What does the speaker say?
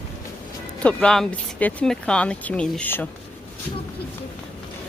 Toprağın bisikleti mi Kaan'ı kimiydi şu? Çok küçük.